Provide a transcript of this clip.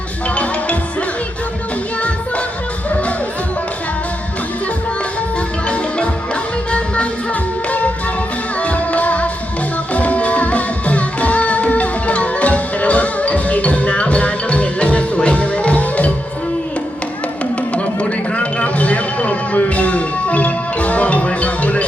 ฉันมีกลุ่มนุ่งยาสวมรองเท้าสูงจังคงจะพลังสักวันลองไปเดินบ้านฉันไม่มีใครทราบว่าตกงาน แสดงว่ากินน้ำร้านน้ำเห็นแล้วจะสวยใช่ไหม ใช่ ขอบคุณอีกครั้งครับเสียงปรบมือ มอบให้กับผู้เล่น